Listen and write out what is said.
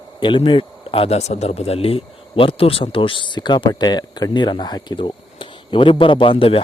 Eliminate ಆದ ಸಂದರ್ಭದಲ್ಲಿ ವರ್ತೂರ್ ಸಂತೋಷ್ ಸಿಕ್ಕಾಪಟ್ಟೆ ಕಣ್ಣೀರನ್ನು ಹಾಕಿದರು. ಇವರಿಬ್ಬರ ಬಾಂಧವ್ಯ.